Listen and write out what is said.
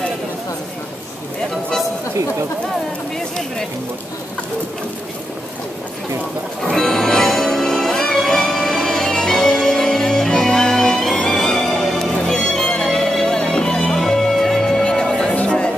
Sí, siempre.